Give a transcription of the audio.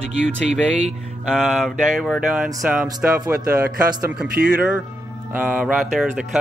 UTV. Today we're doing some stuff with the custom computer. Right there is the